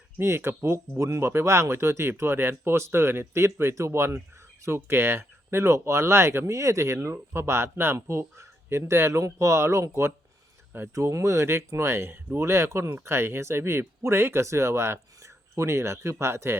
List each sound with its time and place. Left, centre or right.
0.2 s speech: right